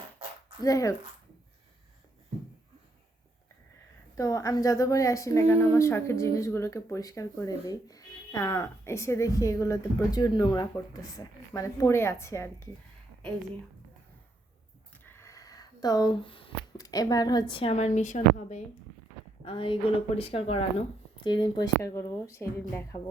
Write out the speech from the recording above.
যাই হোক, তো আমি যতবারই আসি না কেন আমার শখের জিনিসগুলোকে পরিষ্কার করে দিই। এসে দেখি এগুলোতে প্রচুর নোংরা পড়তেছে, মানে পড়ে আছে আর কি। এই যে, তো এবার হচ্ছে আমার মিশন হবে এগুলো পরিষ্কার করানো। যেদিন পরিষ্কার করব সেদিন দেখাবো।